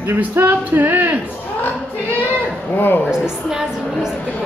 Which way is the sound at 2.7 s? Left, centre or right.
Left.